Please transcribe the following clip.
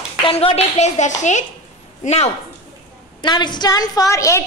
Can go to place, Darshit. Now it's turn for A.